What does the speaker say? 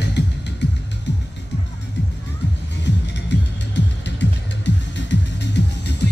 (no speech)